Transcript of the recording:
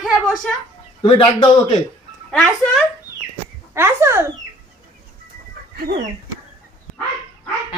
খেয়ে বসে। তুমি ডাক দাও ওকে। রাসুল, রাসুল।